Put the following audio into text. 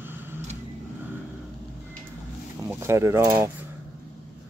I'm gonna cut it off.